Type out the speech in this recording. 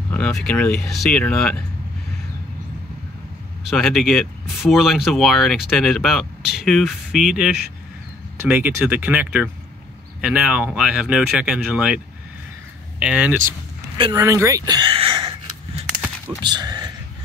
I don't know if you can really see it or not. So I had to get 4 lengths of wire and extend it about 2 feet-ish to make it to the connector. And now I have no check engine light, and it's been running great. Whoops.